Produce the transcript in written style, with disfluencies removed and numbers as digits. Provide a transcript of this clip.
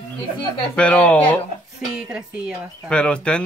Y sí, crecía. Pero Sí, crecía bastante. Pero usted